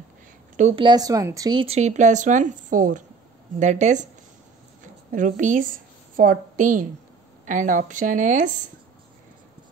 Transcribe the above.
2 plus 1 3, 3 plus 1 4, that is rupees 14, and option is